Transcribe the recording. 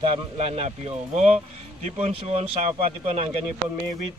Adam lan Nabi Hawa. Dipun suwun syafaatipun anggenipun miwiti.